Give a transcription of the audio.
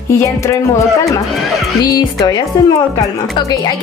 Y ya entró en modo calma. Listo, ya está en modo calma. Ok, hay que